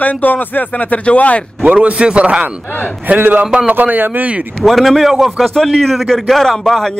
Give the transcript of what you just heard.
Doono sida Senator Jawaahir. War Wasiir Farxaan xildhibaan baan noqonayaa miyuu yidhi? Warnimiyo qof kastoo liidada gargaar aan baahanya.